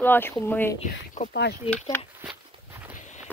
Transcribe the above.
Lógico, mãe, copacii ăștia.